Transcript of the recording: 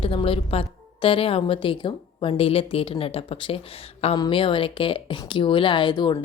നമ്മളൊരു 10:30 ആകുമ്പോഴത്തേക്കും വണ്ടിയിലെത്തിയിട്ടുണ്ട് കേട്ടോ. പക്ഷേ അമ്മയും അവരൊക്കെ ക്യൂവിലായതുകൊണ്ട്.